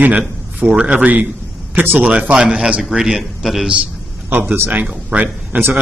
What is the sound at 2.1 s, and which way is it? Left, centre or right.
Speech, centre.